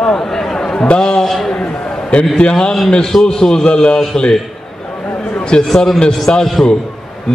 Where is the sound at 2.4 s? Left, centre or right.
Left.